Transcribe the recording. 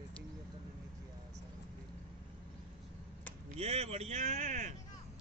ये बढ़िया है।